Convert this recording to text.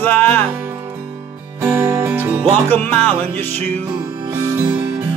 Like to walk a mile in your shoes.